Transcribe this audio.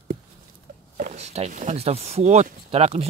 Stein, Ernsthaft vor, da.